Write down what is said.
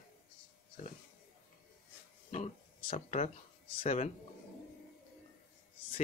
7. Now subtract 7, 6.